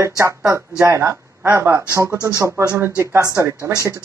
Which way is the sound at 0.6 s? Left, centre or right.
Right.